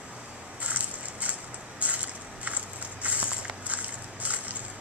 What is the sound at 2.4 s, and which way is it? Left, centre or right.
Walk, right.